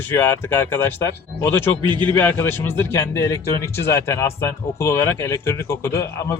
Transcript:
Artık arkadaşlar. O da çok bilgili bir arkadaşımızdır. Kendi elektronikçi zaten. Aslen okul olarak elektronik okudu. Ama